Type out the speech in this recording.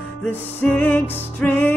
The six string.